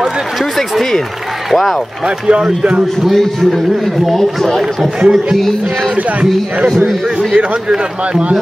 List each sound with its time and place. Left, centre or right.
0.6 s a man's voice: centre
2.0 s a man's voice: right
3.0 s a man's voice: centre
7.3 s a man's voice: right